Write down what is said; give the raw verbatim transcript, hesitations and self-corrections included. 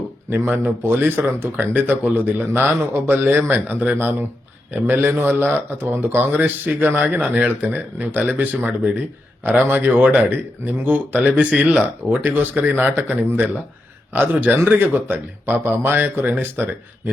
ನಿಮ್ಮನ್ನು ಪೊಲೀಸರಂತೂ ಖಂಡಿತ ಕೊಲ್ಲುವುದಿಲ್ಲ. ನಾನು ಒಬ್ಬ ಲೇಮ್ಯಾನ್, ಅಂದ್ರೆ ನಾನು ಎಂ ಎಲ್ ಎನೂ ಅಲ್ಲ ಅಥವಾ ಒಂದು ಕಾಂಗ್ರೆಸ್ಸಿಗನಾಗಿ ನಾನು ಹೇಳ್ತೇನೆ, ನೀವು ತಲೆಬಿಸಿ ಮಾಡಬೇಡಿ, ಆರಾಮಾಗಿ ಓಡಾಡಿ. ನಿಮಗೂ ತಲೆಬಿಸಿ ಇಲ್ಲ, ಓಟಿಗೋಸ್ಕರ ಈ ನಾಟಕ ನಿಮ್ದೆಲ್ಲ. ಆದ್ರೂ ಜನರಿಗೆ ಗೊತ್ತಾಗ್ಲಿ, ಪಾಪ ಅಮಾಯಕರು ಎಣಿಸ್ತಾರೆ.